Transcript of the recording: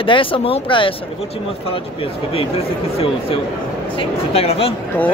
Dessa mão pra essa. Eu vou te falar de peso, quer ver? Empresta aqui seu. Você tá gravando? Tô.